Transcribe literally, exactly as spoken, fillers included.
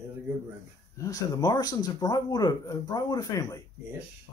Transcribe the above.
They're the good ones. Oh, so the Morrisons are Brightwater, uh, Brightwater family. Yes.